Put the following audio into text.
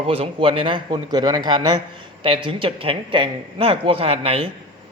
พอสมควรเนี่ยนะคนเกิดวันอังคารนะแต่ถึงจะแข็งแกร่งน่ากลัวขนาดไหน